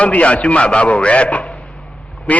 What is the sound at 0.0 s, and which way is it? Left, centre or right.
A man's voice, left.